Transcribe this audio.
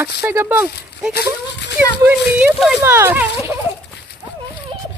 Pega a bola. Pega a bola. Que bonito, Marcos.